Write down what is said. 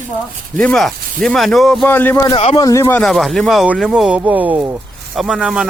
Lima. Lima ne o ba lima ne? Aman limana bak. Lima o lima o bo. Aman aman.